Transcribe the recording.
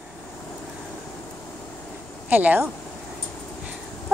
Hello.